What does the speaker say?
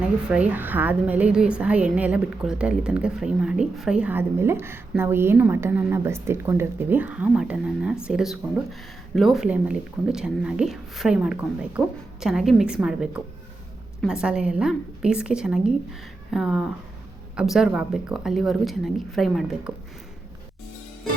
Fry ಆದಮೇಲೆ ಇದು ಸಹ ಎಣ್ಣೆ ಎಲ್ಲ ಬಿಟ್ಕೊಳ್ಳುತ್ತೆ, ಅಲ್ಲಿ ತನಕ ಫ್ರೈ ಮಾಡಿ. ಫ್ರೈ ಆದಮೇಲೆ ನಾವು ಏನು ಮಟನನ್ನು ಬಸ್ದಿಟ್ಕೊಂಡಿರ್ತೀವಿ ಆ ಮಟನನ್ನು ಸೇರಿಸ್ಕೊಂಡು ಲೋ ಫ್ಲೇಮಲ್ಲಿ ಇಟ್ಕೊಂಡು ಚೆನ್ನಾಗಿ ಫ್ರೈ ಮಾಡ್ಕೊಬೇಕು. ಚೆನ್ನಾಗಿ ಮಿಕ್ಸ್ ಮಾಡಬೇಕು. ಮಸಾಲೆ ಎಲ್ಲ ಪೀಸ್ಗೆ ಚೆನ್ನಾಗಿ ಅಬ್ಸರ್ವ್ ಆಗಬೇಕು, ಅಲ್ಲಿವರೆಗೂ ಚೆನ್ನಾಗಿ ಫ್ರೈ ಮಾಡಬೇಕು.